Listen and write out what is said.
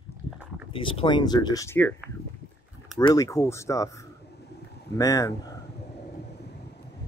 These planes are just here. Really cool stuff. Man.